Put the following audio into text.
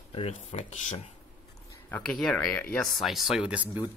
Reflection. Okay, here, yes, I show you this beautiful.